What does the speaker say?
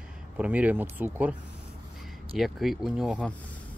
Промірюємо цукор, який у нього.